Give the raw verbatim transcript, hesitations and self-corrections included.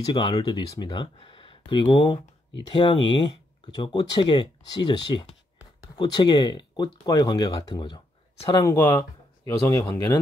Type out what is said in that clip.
Is가 안 올 때도 있습니다. 그리고 이 태양이, 그죠? 꽃에게 씨죠, 씨. 꽃에게 꽃과의 관계가 같은 거죠. 사랑과 여성의 관계는.